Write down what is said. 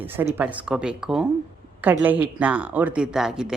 ಸರಿಪಡಿಸ್ಕೋಬೇಕು. ಕಡಲೆ ಹಿಟ್ಟನ್ನ ಹುರಿದಿದ್ದಾಗಿದೆ.